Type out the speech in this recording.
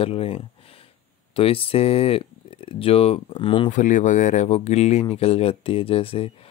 रहे हैं। तो इससे जो मूंगफली वगैरह है वो गिल्ली निकल जाती है जैसे।